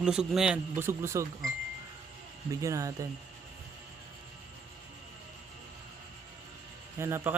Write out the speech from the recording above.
Lusog na yan. Busog-lusog. Oh. Video natin. Yan, napaka